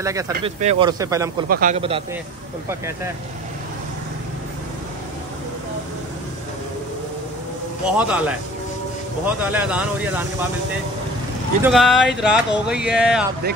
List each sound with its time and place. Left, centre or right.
0.0 s speech: centre
1.5 s speech: right
7.8 s speech: centre
11.6 s speech: centre